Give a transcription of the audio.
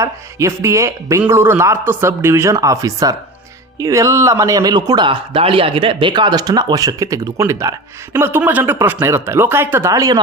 FDA Bengaluru North Sub Division Officer. ಇವೆಲ್ಲ ಮನೆಯ ಮೇಲೂ ಕೂಡ ದಾಳಿಯಾಗಿದೆ. ಬೇಕಾದಷ್ಟನ್ನ ವಶಕ್ಕೆ ತೆಗೆದುಕೊಂಡಿದ್ದಾರೆ. ನಿಮ್ಮಲ್ಲಿ ತುಂಬ ಜನರಿಗೆ ಪ್ರಶ್ನೆ ಇರುತ್ತೆ, ಲೋಕಾಯುಕ್ತ ದಾಳಿ ಏನೋ.